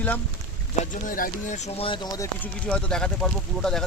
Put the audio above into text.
যার জন্য এই রাইডিংয়ের সময় তোমাদের কিছু কিছু হয়তো দেখাতে পারবো, পুরোটা দেখাতে।